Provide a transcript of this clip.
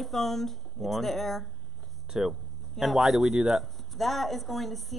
Foamed. One, it's there. Two. Yep. And why do we do that? That is going to seal.